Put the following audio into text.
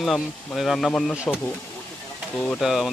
মানে রান্না বান্না সহ। তো এটা।